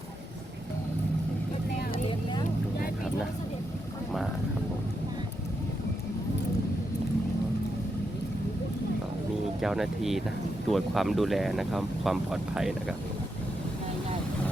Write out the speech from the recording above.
ดูนะครับนะ มาครับผม ก็มีเจ้าหน้าที่นะตรวจความดูแลนะครับ ความปลอดภัยนะครับ